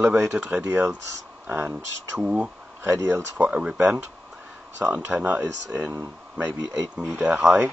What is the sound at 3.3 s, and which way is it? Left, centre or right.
Speech, right.